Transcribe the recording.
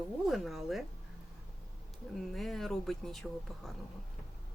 Задоволена, але не робить нічого поганого.